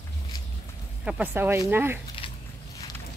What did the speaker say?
Kapasaway na.